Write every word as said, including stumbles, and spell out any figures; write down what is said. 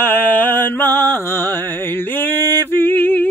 And my living.